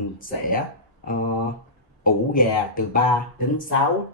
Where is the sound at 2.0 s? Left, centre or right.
Left.